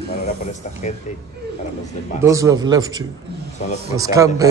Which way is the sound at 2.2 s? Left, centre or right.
Centre.